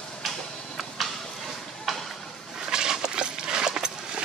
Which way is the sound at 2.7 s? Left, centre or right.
Centre.